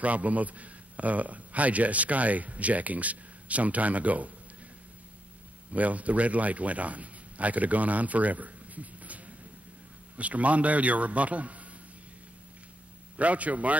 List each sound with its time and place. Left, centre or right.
0.0 s speech: right
5.7 s a man's voice: right
13.2 s a man's voice: right